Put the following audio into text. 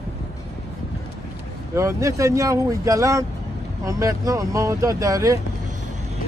Alors, Netanyahu et Gallant ont maintenant un mandat d'arrêt.